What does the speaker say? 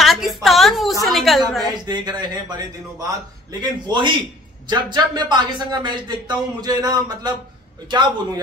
पाकिस्तान मुंह से निकल रहा है। मैच देख रहे हैं बड़े दिनों बाद, लेकिन वही जब जब मैं पाकिस्तान का मैच देखता हूँ मुझे ना मतलब क्या बोलूं।